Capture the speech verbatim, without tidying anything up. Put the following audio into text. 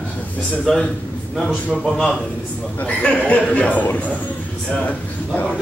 Mislim, zdaj ne boš imel banane list na Ja. Ja.